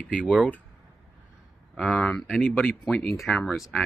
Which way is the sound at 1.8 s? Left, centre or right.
Centre.